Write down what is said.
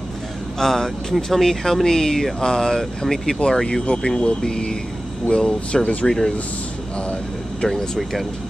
Can you tell me how many people are you hoping will serve as readers during this weekend?